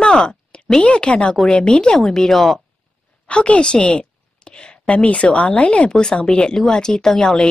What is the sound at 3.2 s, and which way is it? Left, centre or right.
A woman's voice, left.